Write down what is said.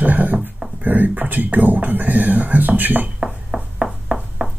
To have very pretty golden hair, hasn't she?